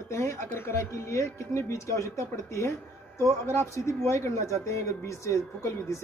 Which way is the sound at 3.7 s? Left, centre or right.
Left.